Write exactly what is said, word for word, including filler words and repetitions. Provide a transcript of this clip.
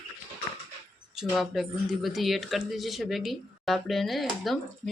જો આપણે બુંદી બધી એડ કરી દીધી છે ભેગી, આપણે એને એકદમ.